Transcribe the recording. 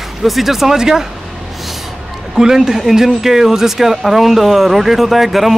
Procedure समझ गया। Coolant engine के होजेस के अराउंड रोटेट होता है, गर्म।